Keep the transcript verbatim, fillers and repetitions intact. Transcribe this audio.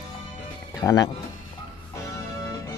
Khá nặng.